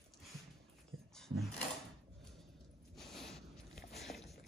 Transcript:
Gets na.